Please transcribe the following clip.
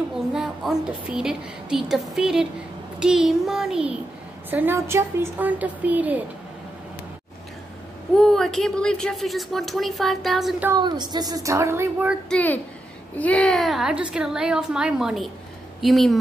Will now undefeated the defeated D-Money. So now Jeffy's undefeated. Whoa, I can't believe Jeffy just won $25,000. This is totally worth it. Yeah, I'm just gonna lay off my money. You mean